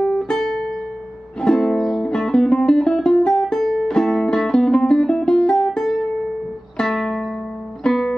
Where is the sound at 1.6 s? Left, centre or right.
Centre.